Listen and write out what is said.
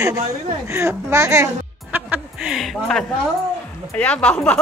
Babae rin eh. Bakit? Baho-baho. Kaya baho-baho.